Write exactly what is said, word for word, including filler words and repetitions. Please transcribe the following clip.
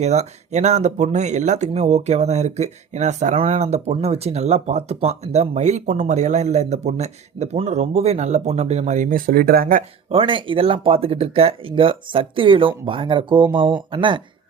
தான். ஏன்னா அந்த பொண்ணு எல்லாத்துக்குமே ஓகேவாக தான் இருக்குது. ஏன்னா சரவணன் அந்த பொண்ணை வச்சு நல்லா பார்த்துப்பான். இந்த மயில் பொண்ணு மாதிரியெல்லாம் இல்லை இந்த பொண்ணு, இந்த பொண்ணு ரொம்பவே நல்ல பொண்ணு அப்படிங்கிற மாதிரியுமே சொல்லிடுறாங்க. உடனே இதெல்லாம் பார்த்துக்கிட்டு இருக்க இங்கே சக்திவேலும் பயங்கர கோவமாகவும், அண்ணா.